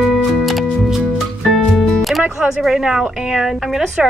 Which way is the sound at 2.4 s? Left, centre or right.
Centre.